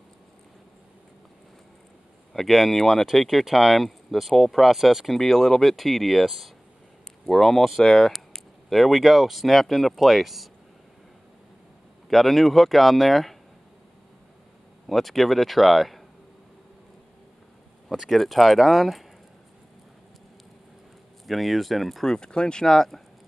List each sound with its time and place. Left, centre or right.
2.3 s speech: centre
12.1 s speech: centre
14.9 s speech: centre
17.9 s speech: centre
21.3 s speech: centre
22.0 s speech: centre
22.7 s speech: centre